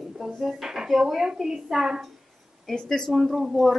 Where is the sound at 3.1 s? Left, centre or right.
Centre.